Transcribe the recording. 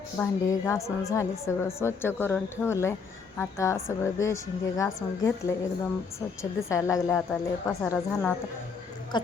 भांडी घासून झाले, सगळं स्वच्छ करून ठेवलं आहे. आता सगळं बेशिंगे घासून घेतले, एकदम स्वच्छ दिसायला लागले. आता लय पसारा झाला होता.